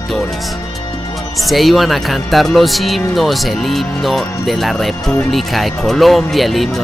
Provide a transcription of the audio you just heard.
Se iban a cantar los himnos, el himno de la República de Colombia, el himno